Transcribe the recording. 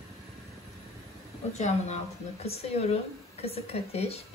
Ocağımın altını kısıyorum. Kısık ateş.